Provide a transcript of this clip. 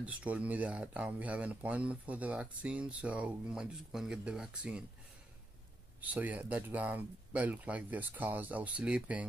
Just told me that we have an appointment for the vaccine, so we might just go and get the vaccine. So yeah, that's why I look like this, cause I was sleeping.